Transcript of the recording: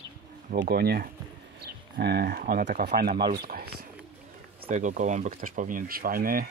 W ogonie. Ona taka fajna, malutka jest. Z tego gołąbek też powinien być fajny.